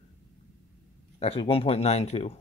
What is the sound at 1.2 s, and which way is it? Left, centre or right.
Speech, left.